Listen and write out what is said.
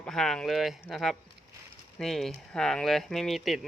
ห่างเลยนะครับ นี่ห่างเลยไม่มีติด